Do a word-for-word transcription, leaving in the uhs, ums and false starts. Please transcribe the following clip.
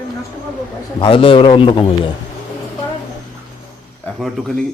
ভাজলে ওরা অন্যরকম হয়ে যায়। এখন একটুখানি।